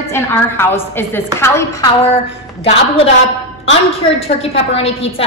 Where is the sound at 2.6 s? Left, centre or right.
Left.